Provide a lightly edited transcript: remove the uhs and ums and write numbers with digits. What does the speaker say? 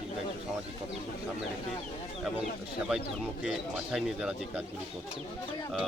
দায়িত্ব, সামাজিক কর্তব্য সামনে রেখে এবং সেবাই ধর্মকে মাথায় নিয়ে যারা যে কাজগুলি করছেন।